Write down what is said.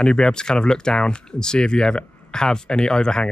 And you'll be able to kind of look down and see if you have any overhang.